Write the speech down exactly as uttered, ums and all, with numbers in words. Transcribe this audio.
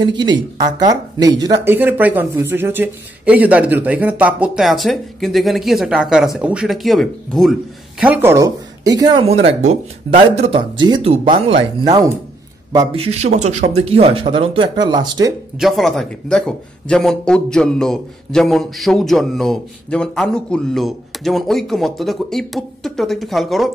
কি নেই, আকার নেই। যেটা এখানে প্রায় কনফিউজ, সেটা হচ্ছে এই যে দারিদ্রতা, এখানে তাপত্যায় আছে কিন্তু এখানে কি আছে, একটা আকার আছে। অবশ্যই এটা কি হবে, ভুল। খেয়াল করো এইখানে আমরা মনে রাখবো দারিদ্রতা যেহেতু বাংলায় নাউন বা বিশেষ্যবাচক শব্দে কি হয়, সাধারণত একটা লাস্টে জফলা থাকে। দেখো যেমন ঔজ্জ্বল্য, যেমন সৌজন্য, যেমন আনুকূল্য, যেমন ঐকমত্য। দেখো এই প্রত্যেকটাতে একটু খেয়াল করো।